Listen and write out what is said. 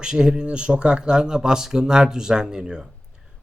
Şehrinin sokaklarına baskınlar düzenleniyor.